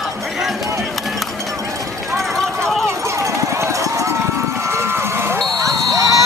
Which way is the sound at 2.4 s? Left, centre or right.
Centre.